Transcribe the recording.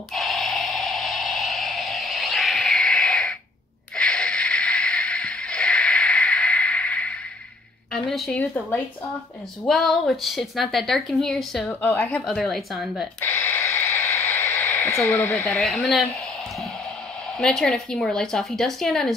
I'm going to show you with the lights off as well, which it's not that dark in here, so, oh, I have other lights on, but it's a little bit better. I'm going to turn a few more lights off. He does stand on his